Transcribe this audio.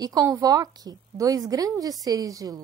E convoque dois grandes seres de luz.